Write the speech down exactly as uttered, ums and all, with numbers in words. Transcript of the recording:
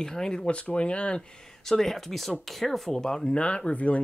Behind it, what's going on. So they have to be so careful about not revealing.